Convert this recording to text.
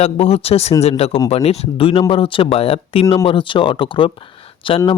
রাখবো হচ্ছে সিনজেন্টা কোম্পানির, 2 নম্বর হচ্ছে বায়ার, 3 নম্বর হচ্ছে অটোক্রপ, 4 নম্বর।